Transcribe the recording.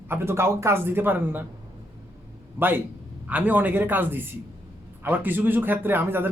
আপনি তো কাউকে কাজ দিতে পারেন না। ভাই, আমি অনেকের কাজ দিছি, আবার কিছু কিছু ক্ষেত্রে আমি যাদের